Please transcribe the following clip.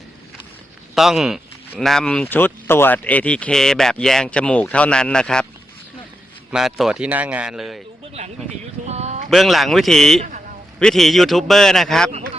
ต้องนำชุดตรวจ ATK แบบแยงจมูกเท่านั้นนะครับ มาตรวจที่หน้างานเลย เบื้องหลังวิถียูทูบเบอร์นะครับ